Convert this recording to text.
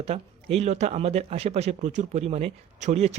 এই লতা আমাদের আশেপাশে প্রচুর পরিমাণে ছড়িয়ে।